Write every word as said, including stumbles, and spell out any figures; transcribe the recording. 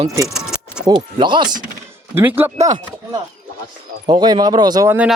Konti. Oh, lakas! Dumiklap na. Okay mga bro, so ano na?